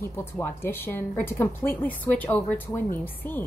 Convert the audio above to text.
People to audition, or to completely switch over to a new scene.